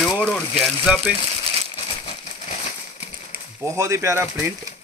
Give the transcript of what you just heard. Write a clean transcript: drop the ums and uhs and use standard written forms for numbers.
Pure organza पे बहुत ही प्यारा प्रिंट।